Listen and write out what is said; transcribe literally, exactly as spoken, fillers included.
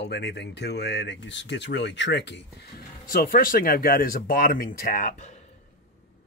Anything to it. It just gets really tricky. So first thing I've got is a bottoming tap.